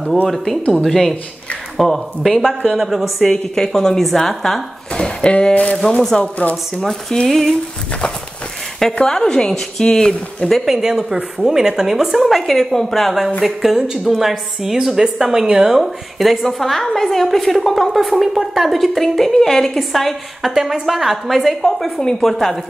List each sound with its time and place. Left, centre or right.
0.3 s a woman's voice: centre
2.7 s a woman's voice: centre
3.3 s speech: centre
4.0 s a woman's voice: centre
4.9 s speech: left
5.5 s speech: left
6.0 s speech: centre
6.5 s a woman's voice: centre
8.9 s speech: centre
10.6 s a woman's voice: centre
15.7 s a woman's voice: centre